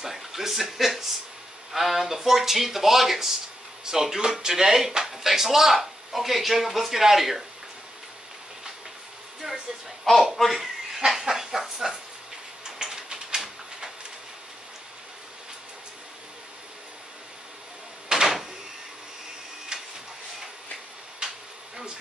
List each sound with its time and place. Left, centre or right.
0.0 s speech: centre
9.4 s music: centre
10.1 s speech: centre
11.1 s a sound: centre
18.0 s door: centre
19.7 s printer: centre
21.2 s a sound: centre